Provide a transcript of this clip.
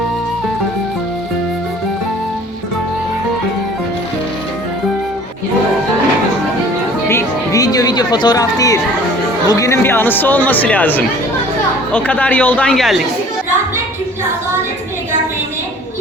Bir video fotoğraf değil. Bugünün bir anısı olması lazım. O kadar yoldan geldik. Rahmet yüklü adalet peygamberini.